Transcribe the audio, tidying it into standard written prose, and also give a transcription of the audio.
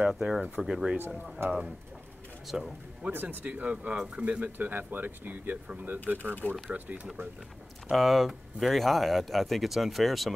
Out there, and for good reason. So, what sense of commitment to athletics do you get from the current board of trustees and the president? Very high. I think it's unfair some